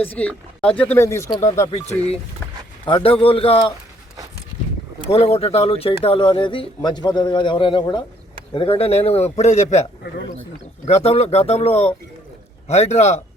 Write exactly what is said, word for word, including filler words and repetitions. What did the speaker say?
బాధ్యత మేము తీసుకుంటాం తప్పించి అడ్డగోలుగా కూలగొట్టటాలు చేయటాలు అనేది మంచి పద్ధతి కాదు ఎవరైనా కూడా. ఎందుకంటే నేను ఇప్పుడే చెప్పా, గతంలో గతంలో హైడ్రా.